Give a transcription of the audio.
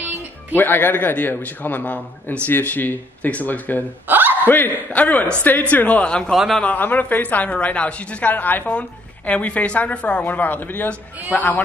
Wait, I got a good idea. We should call my mom and see if she thinks it looks good. Oh! Wait, everyone, stay tuned. Hold on, I'm calling my mom. I'm going to FaceTime her right now. She just got an iPhone, and we FaceTimed her for one of our other videos. But I want